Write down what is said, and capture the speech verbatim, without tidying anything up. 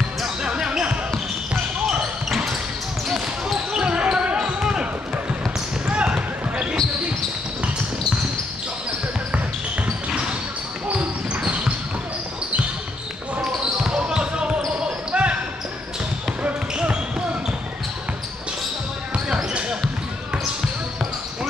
Now, now, now.